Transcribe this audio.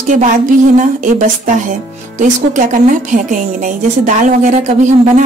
उसके बाद भी है ना ये बचता है, तो इसको क्या करना है, फेंकेंगे नहीं। जैसे दाल वगैरह कभी हम बना